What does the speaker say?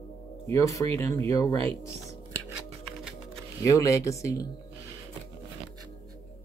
Your freedom, your rights, your legacy.